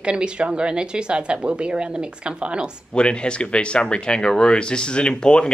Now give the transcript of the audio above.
Going to be stronger, and they're two sides that will be around the mix come finals. Woodend Hesket v Sunbury Kangaroos. This is an important